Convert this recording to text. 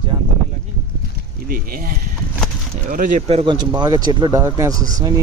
జాంతనీలని ఇది ఎవరో చెప్పారు, కొంచెం బాగా చెట్లు డార్క్నెస్ వస్తున్నాయి.